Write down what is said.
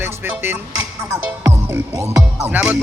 X15. Inabot.